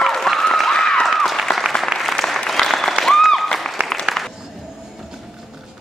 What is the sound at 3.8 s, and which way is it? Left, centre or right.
Applause, right.